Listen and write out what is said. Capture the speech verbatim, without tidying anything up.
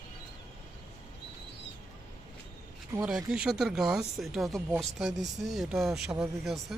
আমার একই সাথে গাছ, এটা তো বস্তায় দিছি, এটা স্বাভাবিক আছে।